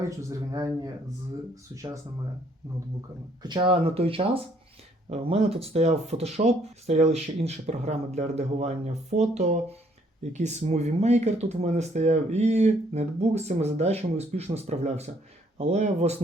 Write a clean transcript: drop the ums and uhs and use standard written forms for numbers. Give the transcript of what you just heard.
У зрівнянні з сучасними ноутбуками. Хоча на той час у мене тут стояв Photoshop, стояли ще інші програми для редагування фото, якийсь Movie Maker тут у мене стояв, і нетбук з цими задачами успішно справлявся. Але в основному